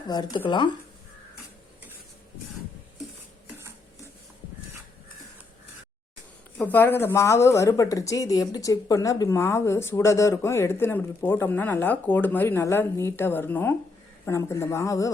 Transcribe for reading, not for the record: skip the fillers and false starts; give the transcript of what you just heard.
வறுத்துக்கலாம். இப்போ பாருங்கள், இந்த மாவு வறுபட்டுருச்சு. இது எப்படி செக் பண்ண, அப்படி மாவு சூடாக தான் இருக்கும். எடுத்து நம்ம இப்படி போட்டோம்னா நல்லா கோடு மாதிரி நல்லா நீட்டாக வரணும். இப்போ நமக்கு இந்த மாவு